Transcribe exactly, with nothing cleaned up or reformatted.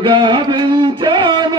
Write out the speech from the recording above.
పెంచాను.